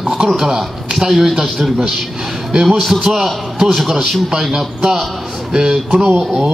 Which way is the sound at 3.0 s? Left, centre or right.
Centre.